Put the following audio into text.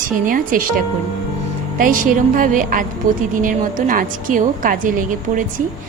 নেওয়ার চেষ্টা করি। তাই সেরমভাবে আজ প্রতিদিনের মতন আজকেও কাজে লেগে পড়েছি।